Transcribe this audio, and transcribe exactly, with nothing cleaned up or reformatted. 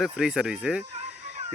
Free service.